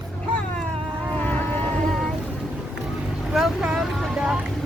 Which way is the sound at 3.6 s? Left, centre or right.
Centre.